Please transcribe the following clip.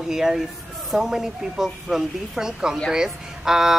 Here is so many people from different countries.